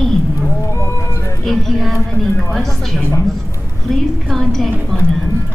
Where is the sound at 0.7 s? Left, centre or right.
Left.